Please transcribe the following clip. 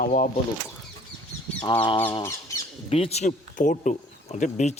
నవాబులు బీచ్కి పోర్టు అంటే బీచ్.